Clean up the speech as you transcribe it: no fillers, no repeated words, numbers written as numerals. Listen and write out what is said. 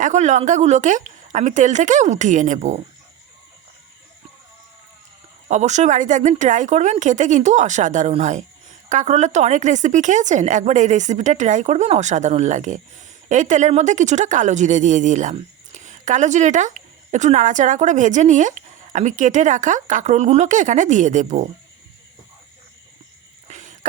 এখন লঙ্কাগুলোকে আমি তেল থেকে উঠিয়ে নেব। অবশ্যই বাড়িতে একদিন ট্রাই করবেন, খেতে কিন্তু অসাধারণ হয়। কাঁকরোলের তো অনেক রেসিপি খেয়েছেন, একবার এই রেসিপিটা ট্রাই করবেন, অসাধারণ লাগে। এই তেলের মধ্যে কিছুটা কালো জিরে দিয়ে দিলাম। কালো জিরেটা একটু নাড়াচাড়া করে ভেজে নিয়ে আমি কেটে রাখা কাঁকরোলগুলোকে এখানে দিয়ে দেব।